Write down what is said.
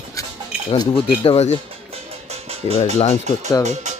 এখন দুপুর 1:30 বাজে, এবার লাঞ্চ করতে হবে।